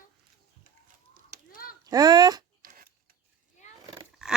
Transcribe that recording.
เออ